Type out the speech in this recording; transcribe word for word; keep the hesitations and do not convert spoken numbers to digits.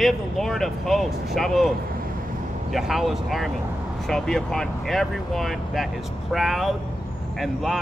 Of the Lord of hosts, Sabaoth, Yahweh's army, shall be upon everyone that is proud and